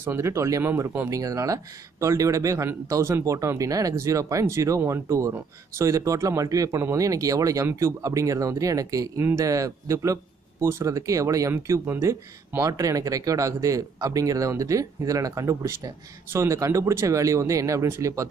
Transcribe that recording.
வந்துட்டு 12 mm இருக்கும் அப்படிங்கிறதுனால 12 divide by 1000 போட்டோம் அப்படின்னா எனக்கு 0.012 வரும். ஸோ இதை டோட்டலாக மல்டிப்ளை பண்ணும்போது எனக்கு எவ்வளோ எம் கியூப் அப்படிங்கிறத வந்துட்டு எனக்கு இந்த இதுக்குள்ளே பூசுறதுக்கு எவ்வளோ எம் கியூப் வந்து மாற்று எனக்கு ரெக்கார்ட் ஆகுது அப்படிங்கிறத வந்துட்டு இதில் நான் கண்டுபிடிச்சிட்டேன். ஸோ இந்த கண்டுபிடிச்ச வேல்யூ வந்து என்ன அப்படின்னு சொல்லி பார்த்தோம்.